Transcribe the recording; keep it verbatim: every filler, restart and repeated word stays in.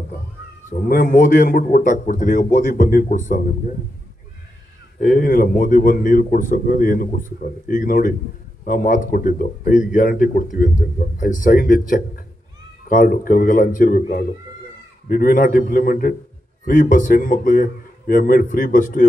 ಅಂತ ಸುಮ್ಮನೆ ಮೋದಿ ಅಂದ್ಬಿಟ್ಟು ಓಟ್ ಹಾಕ್ಬಿಡ್ತೀರಿ. ಈಗ ಮೋದಿ ಬಂದು ನೀರು ಕೊಡಿಸ್ತಾರೆ ನಿಮಗೆ? ಏನಿಲ್ಲ. ಮೋದಿ ಬಂದು ನೀರು ಕೊಡ್ಸೋಕ್ಕಾಗಲ್ಲ, ಏನು ಕೊಡ್ಸೋಕ್ಕಾಗಲ್ಲ. ಈಗ ನೋಡಿ, ನಾವು ಮಾತು ಕೊಟ್ಟಿದ್ದು ಐದು ಗ್ಯಾರಂಟಿ ಕೊಡ್ತೀವಿ ಅಂತ ಹೇಳಿದ್ದು. I signed a cheque card, ಕೆಲವರಿಗೆಲ್ಲ ಹಂಚಿರ್ಬೇಕು card. Did we not implemented? Free bus ಹೆಣ್ಮಕ್ಳಿಗೆ, we have made free bus to.